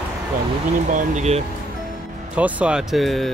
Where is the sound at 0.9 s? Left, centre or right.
Right.